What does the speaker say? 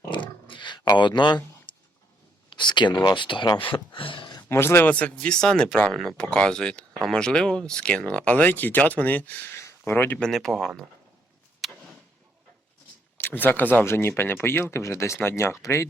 А одна скинула 100 грам. Можливо, це віса неправильно показують, а можливо, скинула. Але їдять вони вроді би непогано. Заказав вже ніпельні поїлки, вже десь на днях прийдуть.